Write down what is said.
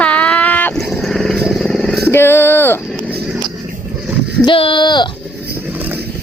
ครับ ดื้อ ดื้อ